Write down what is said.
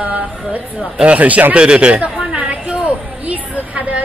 盒子。很像，对对对。这个的话呢，就意思它的。